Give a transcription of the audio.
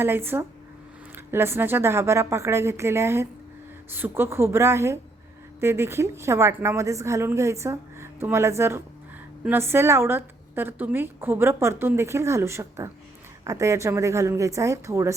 घालायचं. लसणाच्या 10-12 पाकळ्या घेतलेल्या आहेत. सुकं खोबरं आहे ते देखील ह्या वाटणामध्येच घालून घ्यायचं. तुम्हाला जर नसेल आवडत तर तुम्ही खोबरं परतून देखील घालू शकता. आता याच्यामध्ये घालून घ्यायचं आहे थोडंसं.